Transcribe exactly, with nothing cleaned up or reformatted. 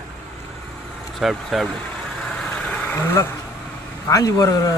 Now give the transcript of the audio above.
சாப்பிடு சாப்பிடு. நல்லா காஞ்சி போகிற.